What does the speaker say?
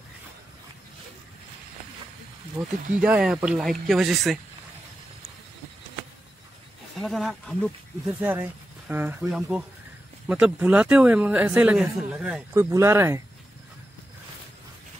बहुत ही कीड़ा है यहाँ पर लाइट की वजह से। ऐसा लगा ना हम लोग इधर से आ रहे हैं। हाँ। कोई हमको मतलब बुलाते हुए ऐसा ही लगा, ऐसा लग रहा है कोई बुला रहा है।